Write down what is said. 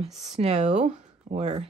Snow, or